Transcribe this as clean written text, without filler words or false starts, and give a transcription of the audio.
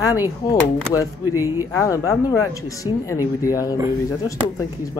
Annie Hall with Woody Allen, but I've never actually seen any Woody Allen movies. I just don't think he's